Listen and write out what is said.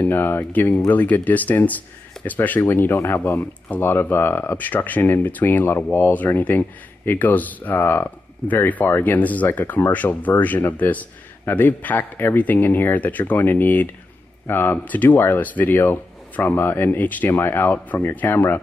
And giving really good distance, especially when you don't have a lot of obstruction in between, a lot of walls or anything. It goes very far. Again, this is like a commercial version of this. Now they've packed everything in here that you're going to need to do wireless video from an HDMI out from your camera.